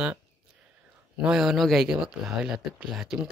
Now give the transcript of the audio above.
Nó gây cái bất lợi là tức là chúng.